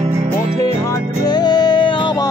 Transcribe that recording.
পথে হাঁটবে।